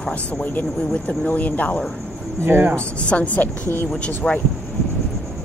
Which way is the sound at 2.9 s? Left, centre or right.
Left.